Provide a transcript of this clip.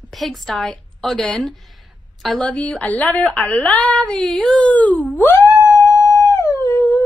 Pigsty again. I love you. I love you. I love you. Woo!